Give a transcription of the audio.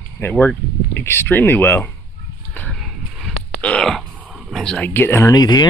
It worked extremely well. As I get underneath here.